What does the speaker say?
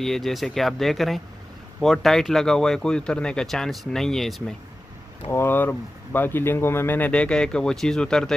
ये जैसे कि आप देख रहे हैं बहुत टाइट लगा हुआ है, कोई उतरने का चांस नहीं है इसमें। और बाकी लिंगों में मैंने देखा है कि वो चीज़ उतरता।